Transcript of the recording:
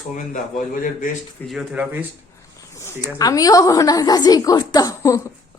সোমেনদা বজবজের best physiotherapist, ঠিক আছে। আমিও ওনার কাছেই করতাম।